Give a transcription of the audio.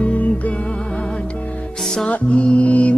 God sa.